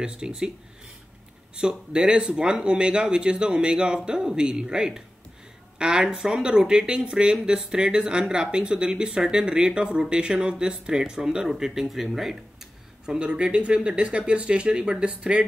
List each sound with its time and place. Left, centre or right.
0.0 s speech: centre
1.5 s speech: centre
13.0 s speech: centre